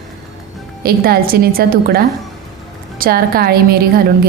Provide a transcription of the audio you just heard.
एक दालचिनीचा तुकडा, 4 काळी मिरी घालून घेतली.